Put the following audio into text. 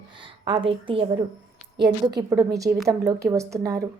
ఆ వ్యక్తి ఎవరు? ఎందుకు ఇప్పుడు మీ జీవితంలోకి వస్తున్నారు?